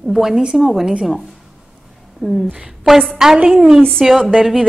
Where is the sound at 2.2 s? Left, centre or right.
Centre.